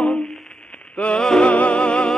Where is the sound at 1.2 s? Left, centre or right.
Left.